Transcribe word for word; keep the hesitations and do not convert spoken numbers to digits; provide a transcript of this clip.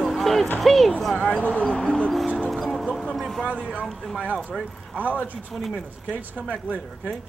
Please, please. All right, all right, look, look, look, look. Just don't come, don't come and bother you um, in my house, all right? I'll holler at you twenty minutes, okay? Just come back later, okay?